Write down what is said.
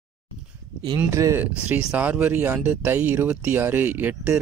இன்று ஸ்ரீ சார்வரி ஆண்டு தை 26 8.